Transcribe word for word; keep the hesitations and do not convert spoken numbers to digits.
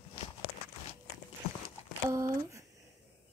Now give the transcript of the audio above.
Of.